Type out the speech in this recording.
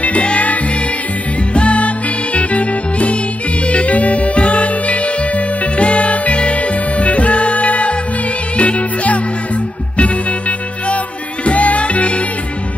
Tell me, love me, need me, want me, tell me, love me. Tell me, tell me.